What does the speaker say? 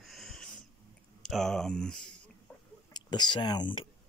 The sound.